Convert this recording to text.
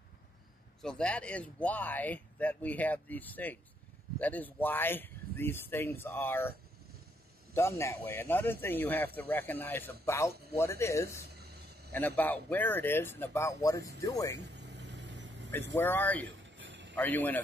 So that is why that we have these things. That is why these things are done that way. Another thing you have to recognize about what it is and about where it is and about what it's doing is, where are you? Are you in a